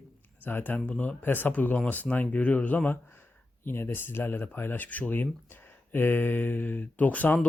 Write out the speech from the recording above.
Zaten bunu PesHub uygulamasından görüyoruz ama yine de sizlerle de paylaşmış olayım. 99.